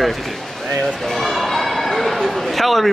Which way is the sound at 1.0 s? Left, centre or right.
Centre.